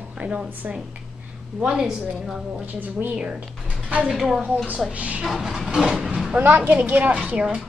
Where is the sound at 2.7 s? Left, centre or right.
Right.